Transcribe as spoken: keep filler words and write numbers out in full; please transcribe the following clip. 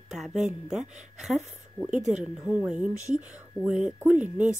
التعبان ده خف وقدر ان هو يمشي، وكل الناس.